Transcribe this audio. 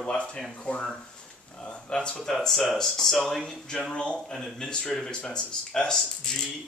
Left-hand corner, that's what that says. Selling, general, and administrative expenses. SGAE.